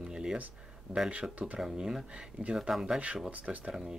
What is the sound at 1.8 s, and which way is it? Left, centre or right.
Speech, centre.